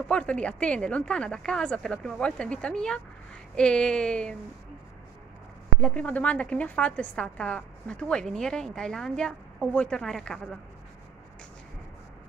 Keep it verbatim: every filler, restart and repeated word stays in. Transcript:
L'aeroporto di Atene, lontana da casa per la prima volta in vita mia, e la prima domanda che mi ha fatto è stata: ma tu vuoi venire in Thailandia o vuoi tornare a casa?